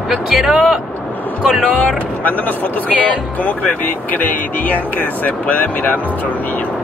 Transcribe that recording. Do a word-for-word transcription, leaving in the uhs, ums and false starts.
Lo quiero color. Mándanos fotos. ¿Cómo, cómo creerí, creerían que se puede mirar nuestro niño?